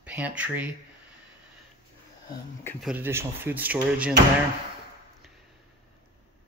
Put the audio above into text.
Pantry. Can put additional food storage in there.